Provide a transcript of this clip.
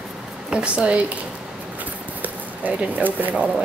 Looks like I didn't open it all the way.